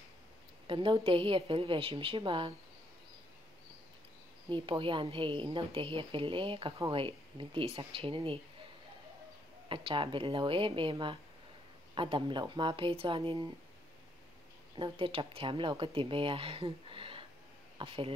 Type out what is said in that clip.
Kan naute hi a fel ve hrim hrim a, mi pawh hian hei in naute hi a fel e ka khawngaih min tihsak thin a ni. A ṭah belh lo em em a, a dam loh hma phei chuanin naute tap thiam lo ka ti mai a, a fel.